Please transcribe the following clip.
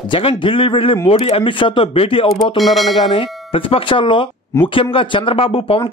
జగన్ ఢిల్లీ వెళ్లి మోడీ, అమిత్ షాతో భేటీ అవబోతున్నారనగానే ప్రతిపక్షాల్లో ముఖ్యంగా చంద్రబాబు, పవన్